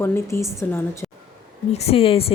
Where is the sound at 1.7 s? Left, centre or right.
Left.